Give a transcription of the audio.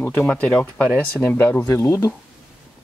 Tem um material que parece lembrar o veludo.